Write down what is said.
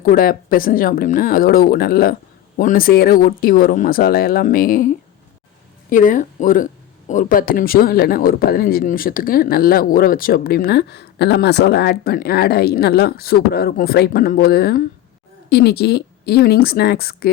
கூட பிசைஞ்சோம் அப்படின்னா அதோட நல்லா ஒன்று சேர ஒட்டி வரும் மசாலா எல்லாமே. இதை ஒரு 10 நிமிஷம் இல்லைன்னா ஒரு 15 நிமிஷத்துக்கு நல்லா ஊற வச்சோம் அப்படின்னா நல்லா மசாலா ஆட் ஆகி நல்லா சூப்பராக இருக்கும் ஃப்ரை பண்ணும்போது. இன்றைக்கி ஈவினிங் ஸ்நாக்ஸ்க்கு.